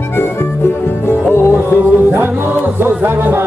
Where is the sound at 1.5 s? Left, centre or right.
Right.